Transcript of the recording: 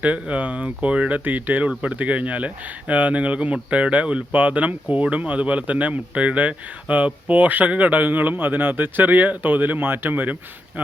കോഴിയുടെ തീറ്റയിൽ ഉൾപ്പെടുത്തി കഴിഞ്ഞാൽ നിങ്ങൾക്ക് മുട്ടയുടെ ഉൽപ്പാദനം കൂടും. അതുപോലെ തന്നെ മുട്ടയുടെ പോഷക ഘടകങ്ങളും അതിനകത്ത് ചെറിയ തോതിൽ മാറ്റം വരും.